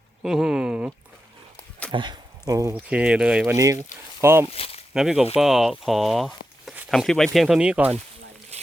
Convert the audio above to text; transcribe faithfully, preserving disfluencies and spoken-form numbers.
อือหือ อ่ะโอเคเลย วันนี้ก็ นะพี่กบก็ขอ ทำคลิปไว้เพียงเท่านี้ก่อน